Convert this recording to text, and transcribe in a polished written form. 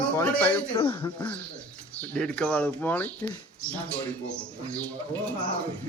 પાણી પાયું, દેડકા વાળું પાણી.